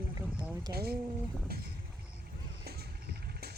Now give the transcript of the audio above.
No rau tod cas.